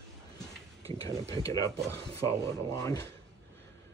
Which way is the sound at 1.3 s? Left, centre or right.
Centre.